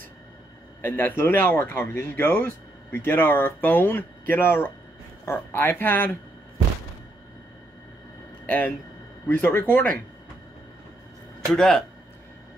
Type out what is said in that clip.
And that's literally how our conversation goes. We get our phone, get our iPad, and we start recording. True that.